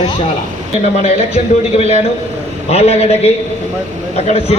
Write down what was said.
నిన్న మన ఎలక్షన్ డ్యూటీకి వెళ్ళాను ఆళ్ళగడ్డకి. అక్కడ.